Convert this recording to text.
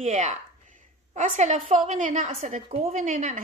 Ja. Også heller få veninder, og så er der gode veninder.